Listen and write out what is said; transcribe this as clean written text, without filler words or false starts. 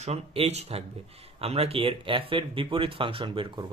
H থাকবে। আমরা কি এর এফ এর বিপরীত ফাংশন বের করব।